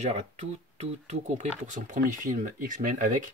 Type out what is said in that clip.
A tout, tout, tout compris pour son premier film X-Men avec.